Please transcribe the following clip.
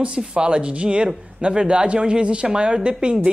Se fala de dinheiro, na verdade é onde existe a maior dependência.